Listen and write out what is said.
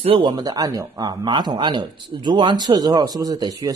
是我们的按钮啊，马桶按钮如完厕之后，是不是得需要？